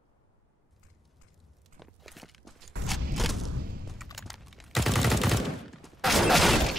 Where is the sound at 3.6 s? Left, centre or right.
Right.